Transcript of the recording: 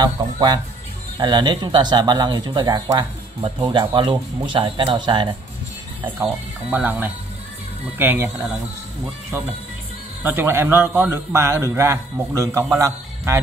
Cổng quang, hay là nếu chúng ta xài ba lăng thì chúng ta gạt qua, mà thôi gạt qua luôn, muốn xài cái nào xài này. Đây, cổng ba lăng này, mới keng nha, đây là bút shop này. Nói chung là em nó có được ba cái đường ra, một đường cổng ba lăng, hai.